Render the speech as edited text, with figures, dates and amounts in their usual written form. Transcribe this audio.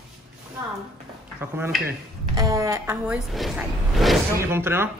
Não. Tá comendo o quê? É, arroz com carne. Sim, vamos treinar?